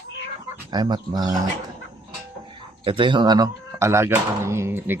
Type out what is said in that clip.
Ay, Matmat. Ito yung ano, alaga ko ni.